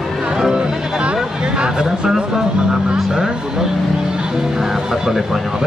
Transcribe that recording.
Good afternoon po, mga ma'am, sir. Patuloy po niyo.